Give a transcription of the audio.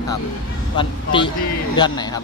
ครับ วันปีเดือนไหนครับ